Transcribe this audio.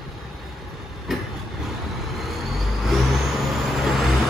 (no speech)